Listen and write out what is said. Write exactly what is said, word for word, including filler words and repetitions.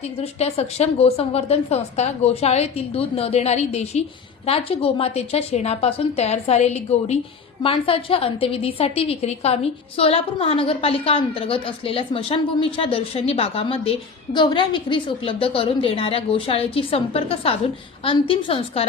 आर्थिकदृष्ट्या सक्षम गोसंवर्धन संस्था गोशाळेतील दूध न देणारी देशी राज्य गोमातेच्या शेणापासून तयार झालेली गौरी माणसाच्या अंत्यविधीसाठी विक्रीकामी सोलापूर महानगरपालिका अंतर्गत असलेल्या स्मशानभूमीच्या दर्शनी भागामध्ये गौऱ्या विक्रीस उपलब्ध करून देणाऱ्या गोशाळेची संपर्क साधून अंतिम संस्कार.